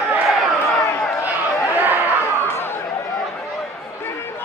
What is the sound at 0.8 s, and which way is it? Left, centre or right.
Run, left.